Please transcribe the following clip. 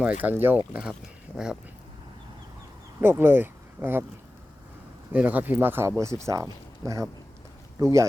น่อยกันโยกนะครับ ดกเลยนะครับ นี่แหละครับหิมะขาวเบอร์13นะครับ ลูกใหญ่